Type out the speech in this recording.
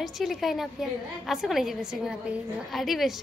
ᱪᱮᱫ ᱞᱮᱠᱟ ᱦᱮᱱᱟᱜ ᱯᱮᱭᱟ? ᱟᱥᱚᱜ ᱠᱟᱹᱱᱟᱹᱧ ᱡᱮ ᱵᱮᱥ ᱴᱷᱤᱠ ᱢᱮᱱᱟᱜ ᱯᱮᱭᱟ᱾ ᱤᱧ ᱦᱚᱸ ᱟᱹᱰᱤ ᱵᱮᱥ᱾